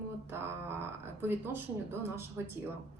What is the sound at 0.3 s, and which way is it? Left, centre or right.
A woman's voice, centre.